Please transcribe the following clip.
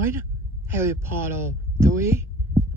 Harry Potter 3.